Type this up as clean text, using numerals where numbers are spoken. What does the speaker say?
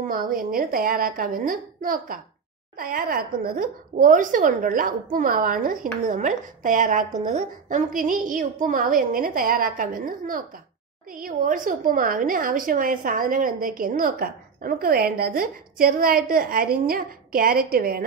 ഉപ്പുമാവ് എങ്ങനെ തയ്യാറാക്കാമെന്ന് നോക്കാം. തയ്യാറാക്കുന്നത് ഓട്സ് കൊണ്ടുള്ള ഉപ്പുമാവാണ് ഇന്ന് നമ്മൾ തയ്യാറാക്കുന്നത്. നമുക്കിനി ഈ ഉപ്പുമാവ് എങ്ങനെ തയ്യാറാക്കാമെന്ന് നോക്കാം. ഈ ഓട്സ് ഉപ്പുമാവിന് ആവശ്യമായ സാധനങ്ങൾ എന്തൊക്കെയെന്ന് നോക്കാം. നമുക്ക് വേണ്ടത് ചെറുതായിട്ട് അരിഞ്ഞ ക്യാരറ്റ് വേണം.